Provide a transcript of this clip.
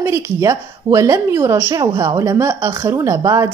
الأمريكية ولم يراجعها علماء آخرون بعد.